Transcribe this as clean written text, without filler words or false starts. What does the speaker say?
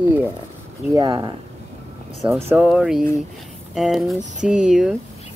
Yeah. So sorry. And see you.